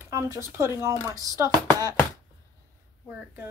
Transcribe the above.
I'm just putting all my stuff back where it goes.